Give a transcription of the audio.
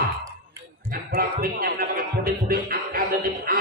Dengan bola quicknya mendapatkan puding-puding angka dari tim.